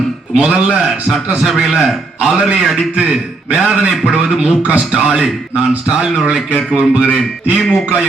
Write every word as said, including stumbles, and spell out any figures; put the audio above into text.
முதல்ல சட்டசபையில அலறி அடித்து வேதனைப்படுவது மு க ஸ்டாலின். நான் ஸ்டாலின் அவர்களை கேட்க விரும்புகிறேன், திமுக.